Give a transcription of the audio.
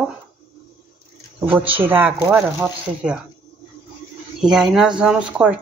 Eu vou tirar agora, ó, pra você ver, ó. E aí, nós vamos cortar.